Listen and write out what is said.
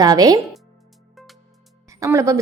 നമ്മളിപ്പോൾ.